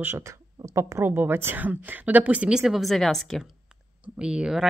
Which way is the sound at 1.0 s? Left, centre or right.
Right.